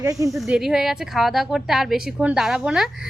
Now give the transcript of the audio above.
কিন্তু দেরি হয়ে গেছে খাওয়া দাওয়া করতে, আর বেশিক্ষণ দাঁড়াবো না।